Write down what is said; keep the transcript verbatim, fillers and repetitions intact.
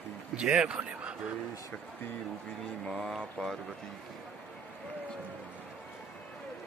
जय भोले बाबा। जय शक्ति रूपिणी माँ पार्वती की।